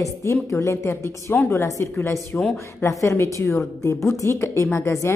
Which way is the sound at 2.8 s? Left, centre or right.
Left.